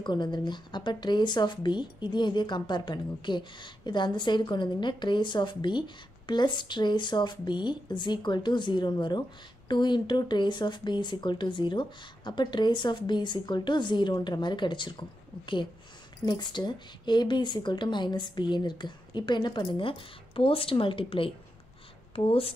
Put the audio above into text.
கொண்டு வந்துருங்க. அப்போ trace of B, இதையும் இதையும் கம்பேர் பண்ணுங்கள். ஓகே, இது அந்த சைடு கொண்டு வந்தீங்கன்னா trace of B plus trace of B is equal to 0ன்னு வரும். 2 into trace of B is equal to 0. அப்போ trace of B is equal to 0ன்ற மாதிரி கிடச்சிருக்கும். Okay, next AB is equal to minus பிஏன்னு இருக்குது. இப்போ என்ன பண்ணுங்கள், post multiply. Post.